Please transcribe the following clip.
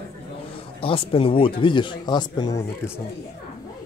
Aspenwood, видишь? Aspenwood написано.